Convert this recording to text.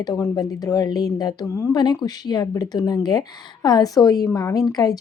ತೊಗೊಂಡು ಬಂದಿದ್ದರು ಹಳ್ಳಿಯಿಂದ. ತುಂಬಾ ಖುಷಿ ಆಗಿಬಿಡ್ತು ನನಗೆ. ಸೊ ಈ ಮಾವಿನಕಾಯಿ.